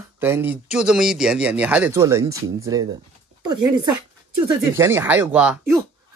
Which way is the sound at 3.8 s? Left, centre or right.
Right.